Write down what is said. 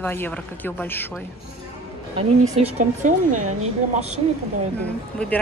2 евро, какие большой. Они не слишком темные, они для машины подойдут. Выбирай.